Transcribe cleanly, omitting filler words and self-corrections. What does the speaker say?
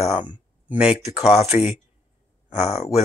make the coffee with.